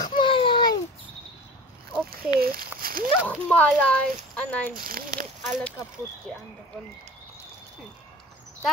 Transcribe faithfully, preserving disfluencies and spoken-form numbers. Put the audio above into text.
Nochmal eins. Okay. Nochmal eins. Ah nein, die sind alle kaputt, die anderen. Hm.